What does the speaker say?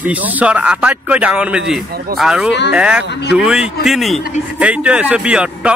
বিশ্বৰ আটাইতকৈ ডাঙৰ মেজি। আৰু 1, 2, 3, এইটোৱে হৈছে বৃহত্তম।